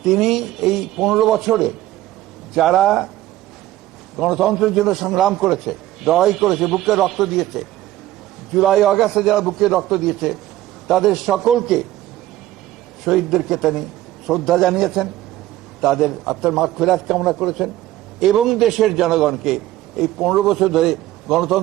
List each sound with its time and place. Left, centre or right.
0.0 s a man's voice: centre
4.2 s a man's voice: centre
13.1 s a man's voice: centre